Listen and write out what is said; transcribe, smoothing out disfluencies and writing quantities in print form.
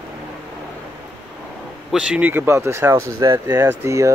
What's unique about this house is that it has the